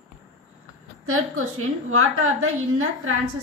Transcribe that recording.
Third question, what are the inner transition